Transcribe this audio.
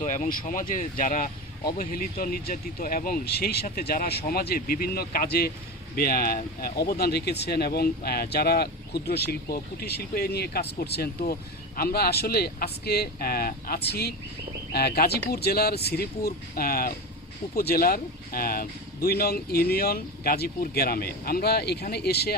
এবং সমাজে যারা অবহেলিত, নির্যাতিত এবং সেই সাথে যারা সমাজে বিভিন্ন কাজে অবদান রেখেছেন এবং যারা ক্ষুদ্র শিল্প, কুটির শিল্প এ নিয়ে কাজ করছেন। তো আমরা আসলে আজকে আছি গাজীপুর জেলার শ্রীপুর উপজেলার ২ নং ইউনিয়ন গাজীপুর গ্রামে। আমরা এখানে এসে